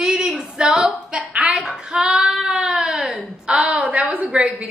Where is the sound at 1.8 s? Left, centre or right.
Centre.